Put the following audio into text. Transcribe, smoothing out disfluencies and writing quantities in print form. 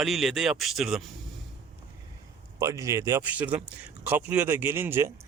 Baliyle de yapıştırdım. Baliyle de yapıştırdım. Kabloya da gelince.